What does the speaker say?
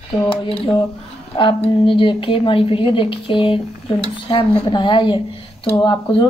तो ये जो आपने जो देखी हमारी वीडियो देखी है, जो नुस्खा हमने बनाया है, तो आपको ज़रूर।